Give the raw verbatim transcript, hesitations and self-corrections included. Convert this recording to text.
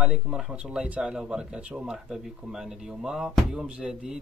عليكم ورحمة الله تعالى وبركاته. مرحبا بكم معنا اليوم، يوم جديد.